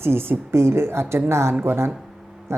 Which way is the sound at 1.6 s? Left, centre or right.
Right.